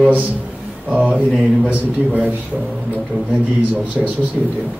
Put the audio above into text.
Was in a university where Dr. Medhi is also associated.